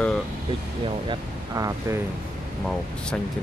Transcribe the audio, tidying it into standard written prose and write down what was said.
XLS AT màu xanh.